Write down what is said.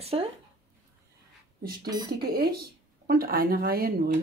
Bestätige ich und eine Reihe 0.